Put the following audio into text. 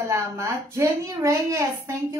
Salamat. Jenny Reyes, thank you.